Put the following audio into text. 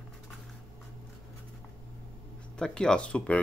Tá aqui, ó, Super.